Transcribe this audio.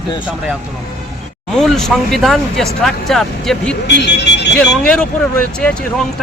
আমরা এই আন্দোলন। মূল সংবিধান যে স্ট্রাকচার, যে ভিত্তি, যে রঙের ওপরে রয়েছে, সেই রংটা।